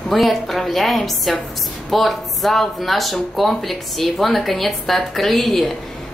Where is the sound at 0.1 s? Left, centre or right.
Centre.